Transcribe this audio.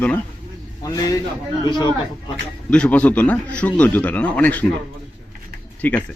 না? অনলি 275 টাকা। 275 না? সুন্দর জুতাটা না, অনেক সুন্দর। ঠিক আছে।